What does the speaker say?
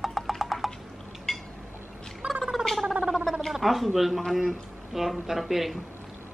Awas boleh makan telur taruh piring.